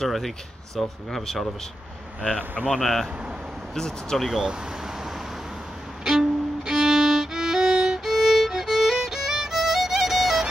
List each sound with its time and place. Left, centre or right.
0.0 s speech: centre
2.2 s speech: left
2.7 s speech: centre
4.3 s speech: centre
6.0 s violin: centre